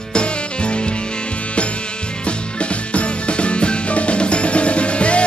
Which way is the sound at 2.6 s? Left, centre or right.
Left.